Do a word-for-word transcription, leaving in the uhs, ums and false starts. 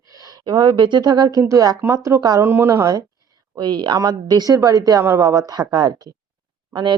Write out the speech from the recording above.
এভাবে বেঁচে থাকার কিন্তু একমাত্র কারণ মনে হয় ওই আমার দেশের বাড়িতে আমার বাবা থাকা আর কি। মানে।